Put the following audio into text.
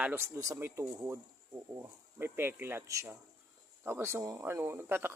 Halos doon sa may tuhod. Oo, may peklat siya. Tapos yung ano, nagtataka.